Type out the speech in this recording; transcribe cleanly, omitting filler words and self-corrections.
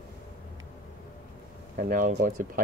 And now I'm going to